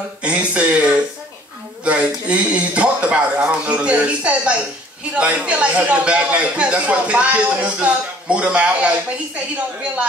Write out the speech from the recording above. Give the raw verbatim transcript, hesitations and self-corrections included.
And he said, like, he, he talked about it. I don't know the He did. lyrics. He said like he don't Like, he feel like he don't having your back, like, love because he don't that's why take the kids and buy all this move, the, stuff. move them out. like, Yeah, but he said he don't realize.